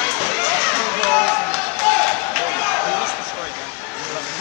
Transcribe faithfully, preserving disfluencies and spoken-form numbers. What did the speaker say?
Two goals and.